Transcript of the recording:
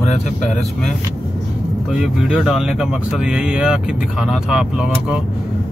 रहे थे पेरिस में, तो ये वीडियो डालने का मकसद यही है कि दिखाना था आप लोगों को।